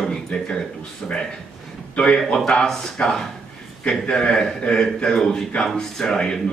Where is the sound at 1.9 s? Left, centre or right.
Left.